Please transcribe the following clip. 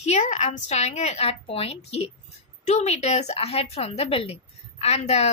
Here I am standing at point A, 2 meters ahead from the building, and the